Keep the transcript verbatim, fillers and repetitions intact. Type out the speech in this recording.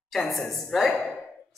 tenses, right?